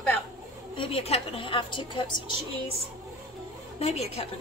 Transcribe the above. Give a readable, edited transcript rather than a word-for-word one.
About maybe a cup and a half, 2 cups of cheese. Maybe a cup and